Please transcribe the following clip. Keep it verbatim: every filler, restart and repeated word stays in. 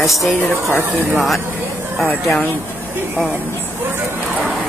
I stayed at a parking lot uh, down um,